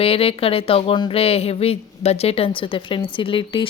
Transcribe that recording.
ಬೇರೆ ಕಡೆ ತಗೊಂಡ್ರೆ ಹೆವಿ ಬಜೆಟ್ ಅನಿಸುತ್ತೆ ಫ್ರೆಂಡ್ಸ್. ಇಲ್ಲಿ ಟೀ.